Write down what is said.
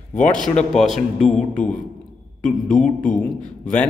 What should a person do to when